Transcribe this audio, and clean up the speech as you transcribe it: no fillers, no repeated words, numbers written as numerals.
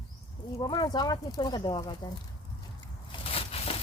อีกประมาณ2 อาทิตย์เพิ่นกระดอกอาจารย์